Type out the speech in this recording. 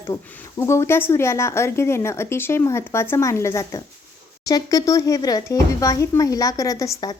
उगवत्या सूर्याला अर्घ्य देणं अतिशय महत्त्वाचं मानलं जातं. शक्यतो हे व्रत हे विवाहित महिला करत असतात.